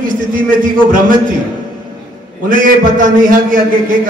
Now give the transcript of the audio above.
स्थिति में थी, वो भ्रमित थी, उन्हें ये पता नहीं है कि आगे क्या।